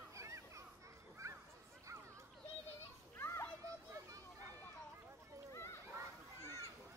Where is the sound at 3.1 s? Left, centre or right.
Left.